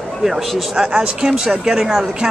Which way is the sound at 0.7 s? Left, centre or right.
Centre.